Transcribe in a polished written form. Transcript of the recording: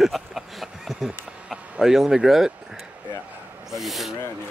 Are you gonna let me grab it? Yeah. If I can turn around here.